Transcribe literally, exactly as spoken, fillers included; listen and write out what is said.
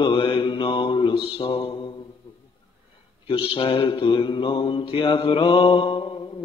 E non lo so, ti ho scelto e non ti avrò.